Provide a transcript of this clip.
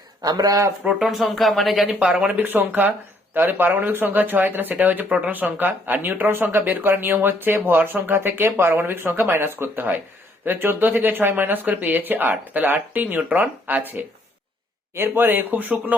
আমরা প্রোটন সংখ্যা মানে জানি পারমাণবিক সংখ্যা, তাহলে পারমাণবিক সংখ্যা 6, তাহলে সেটা হচ্ছে প্রোটন সংখ্যা। আর নিউট্রন সংখ্যা বের করার নিয়ম হচ্ছে ভর সংখ্যা থেকে পারমাণবিক সংখ্যা মাইনাস করতে হয়। তাহলে 14 থেকে 6 মাইনাস করে পেয়ে যাচ্ছে 8, তাহলে 8টি নিউট্রন আছে। এরপরে খুব শুকনো।